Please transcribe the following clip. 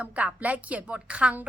กำกับและเขียนบทครั้ง